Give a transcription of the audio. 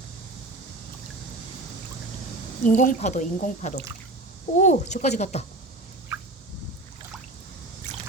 인공파도, 인공파도. 오, 저까지 갔다.